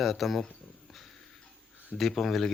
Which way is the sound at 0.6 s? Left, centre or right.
Centre.